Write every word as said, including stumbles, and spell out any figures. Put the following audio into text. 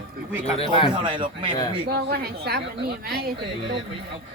พี่กักตัวไม่เท่าไหร่หรอกแม่ผมอีก บอกว่าให้ซับอันนี้ไหมจะไปต้ม